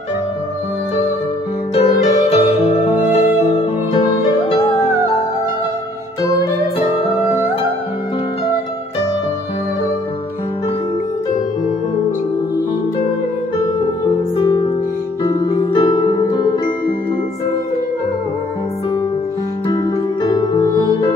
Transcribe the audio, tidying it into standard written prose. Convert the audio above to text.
உடனே வருவான், உடல் சாகும். அலையின்றி குளிர் வீசும், இது எந்தன் சிறைவாசம், இதில் நீ.